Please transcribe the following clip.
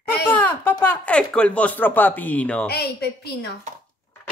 Papà, papà, ecco il vostro papino. Ehi, Peppino.